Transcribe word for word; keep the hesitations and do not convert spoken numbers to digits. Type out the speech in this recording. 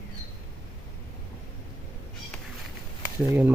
So yun.